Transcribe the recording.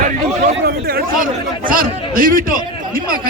Sir, ದಯವಿಟ್ಟು ನಿಮ್ಮ.